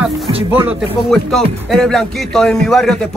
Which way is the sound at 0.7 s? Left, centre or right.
Centre.